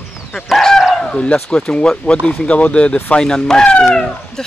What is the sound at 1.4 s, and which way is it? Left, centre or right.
Speech, left.